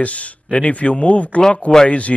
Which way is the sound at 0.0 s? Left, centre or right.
Left.